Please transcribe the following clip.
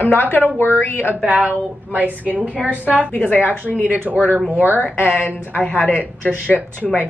I'm not gonna worry about my skincare stuff because I actually needed to order more and I had it just shipped to my